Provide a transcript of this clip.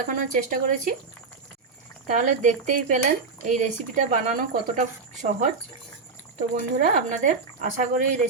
দেখানোর চেষ্টা করেছি। তাহলে দেখতেই পেলেন এই রেসিপিটা বানানো কতটা সহজ। তো বন্ধুরা, আপনাদের আশা করি এই